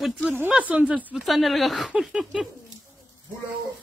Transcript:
Ungasondzeli sibutsanele kakhulu.